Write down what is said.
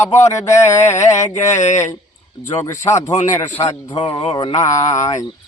বর বেগে যোগ সাধনের সাধ্য নাই।